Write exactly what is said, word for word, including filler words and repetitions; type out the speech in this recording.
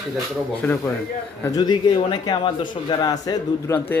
সেটা করেন। যদি কেউ অনেকে আমার দর্শক যারা আছে দূর দূরান্তে।